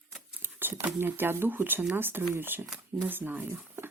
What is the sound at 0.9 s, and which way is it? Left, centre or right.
Speech, right.